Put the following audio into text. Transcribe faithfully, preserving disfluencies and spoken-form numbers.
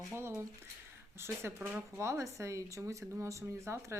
Голову. Щось я прорахувалася і чомусь я думала, що мені завтра.